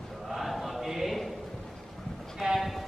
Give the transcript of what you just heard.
Good, looking. Okay.